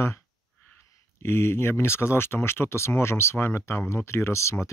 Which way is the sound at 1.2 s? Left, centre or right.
Left.